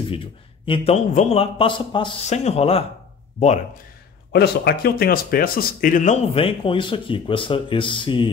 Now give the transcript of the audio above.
Vídeo. Então vamos lá, passo a passo, sem enrolar. Bora! Olha só, aqui eu tenho as peças, ele não vem com isso aqui, com esse.